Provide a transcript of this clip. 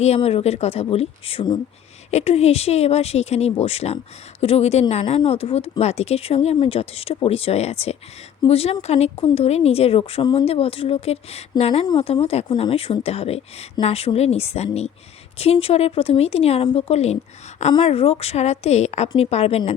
আমার রোগের কথা বলি, শুনুন। একটু হেসে এবার সেইখানেই বসলাম। রোগীদের নানান অদ্ভুত বাতিকের সঙ্গে আমার যথেষ্ট পরিচয় আছে। বুঝলাম খানিকক্ষণ ধরে নিজের রোগ সম্বন্ধে ভদ্রলোকের নানান মতামত এখন আমায় শুনতে হবে, না শুনলে নিস্তার নেই। ক্ষীণ স্বরে প্রথমেই তিনি আরম্ভ করলেন, আমার রোগ সারাতে আপনি পারবেন না।